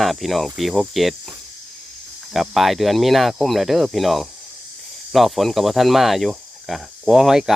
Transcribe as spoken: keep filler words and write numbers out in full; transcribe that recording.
พี่น้องปีหกเจ็ด กับปลายเดือนมีนาคมแล้วเด้อพี่น้อง รอฝนกับท่านมาอยู่กะขัวห้อยกา